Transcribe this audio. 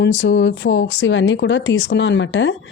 Spoons, folks ఇవన్నీ కూడా తీసుకున్నాం అనమాట.